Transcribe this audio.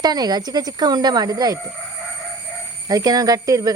ಈಗ ಚಿಕ್ಕ ಚಿಕ್ಕ ಉಂಡೆ ಮಾಡಿದರೆ ಆಯಿತು. ಅದಕ್ಕೆ ನಾನು ಗಟ್ಟಿ ಇರಬೇಕು.